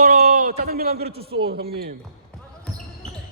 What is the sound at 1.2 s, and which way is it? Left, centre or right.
Speech, right.